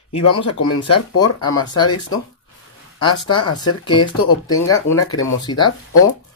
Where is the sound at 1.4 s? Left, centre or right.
Centre.